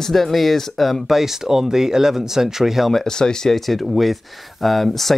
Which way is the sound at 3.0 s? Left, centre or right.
Centre.